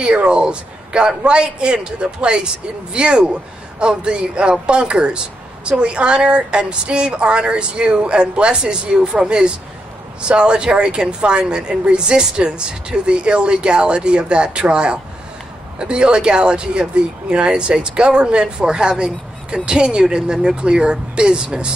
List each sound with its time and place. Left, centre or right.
0.0 s speech: right